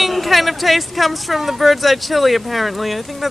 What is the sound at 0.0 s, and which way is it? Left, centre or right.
Speech, centre.